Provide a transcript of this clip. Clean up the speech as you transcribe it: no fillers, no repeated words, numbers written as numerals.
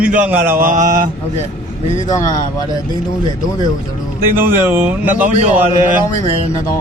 ပြီးသွားငါတော့ပါ။ ဟုတ်ကဲ့မင်းသွားငါဗါတဲ့330 30ကိုကျွန်တော်တို့ 330ကို2000ကျော်ပါတယ်။ 2000မိမယ်2000။